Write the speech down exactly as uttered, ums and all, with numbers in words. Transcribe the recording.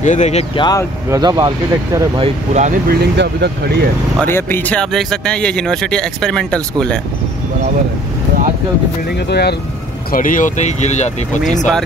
ये देखिए क्या गजब आर्किटेक्चर है भाई, पुरानी बिल्डिंग से अभी तक खड़ी है। और ये पीछे आप देख सकते हैं ये university experimental school है। बराबर है। आजकल की बिल्डिंग तो यार खड़ी होते ही गिर जाती है। Main park.